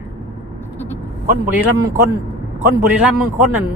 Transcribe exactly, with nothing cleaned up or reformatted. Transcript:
คนบุรีรัมย์คนคนบุรีรัมย์คนนั่น